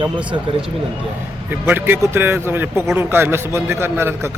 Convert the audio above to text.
त्यामुळे सहकार्याची विनंती आहे. हे भटके कुत्र्याचं म्हणजे पकडून काय नसबंदी करणार आहेत का?